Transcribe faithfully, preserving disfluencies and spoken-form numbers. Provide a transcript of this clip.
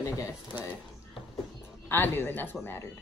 Have guessed, but I knew, and that's what mattered.